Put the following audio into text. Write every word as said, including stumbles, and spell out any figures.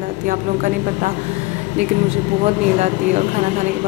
आती है, आप लोगों का नहीं पता, लेकिन मुझे बहुत नींद आती है। और खाना खाने के बाद।